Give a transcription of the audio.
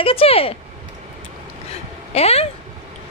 লেগেছে? হ্যাঁ।